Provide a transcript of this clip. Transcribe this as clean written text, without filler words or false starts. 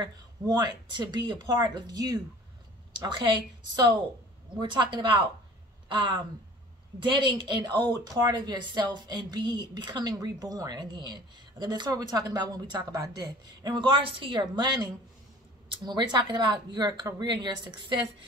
Want to be a part of you. Okay, so we're talking about deading an old part of yourself and becoming reborn again. Okay, that's what we're talking about when we talk about death. In regards to your money, when we're talking about your career and your success,